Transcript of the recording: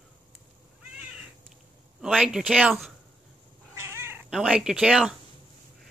I wagged your tail. I wagged your tail.